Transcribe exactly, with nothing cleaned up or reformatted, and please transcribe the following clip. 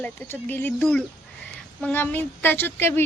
त्याच्यात गेली धूळ. मग आम्ही त्याच्यात काय.